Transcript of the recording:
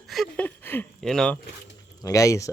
You know. Guys.